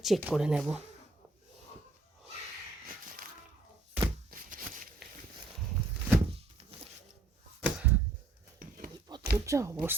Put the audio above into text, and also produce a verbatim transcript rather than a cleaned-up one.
Check করে নেব। বইপত্রের যা অবস্থা।